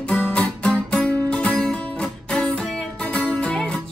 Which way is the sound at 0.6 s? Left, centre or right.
Centre.